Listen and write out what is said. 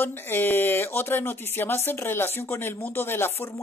Otra noticia más en relación con el mundo de la Fórmula.